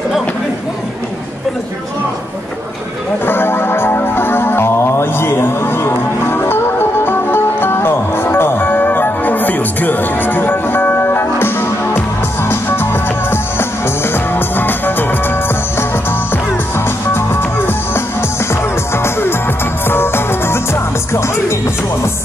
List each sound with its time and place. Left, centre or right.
3.3 s music: left
19.0 s music: left